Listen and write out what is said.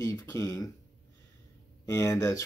Steve Keen, and it's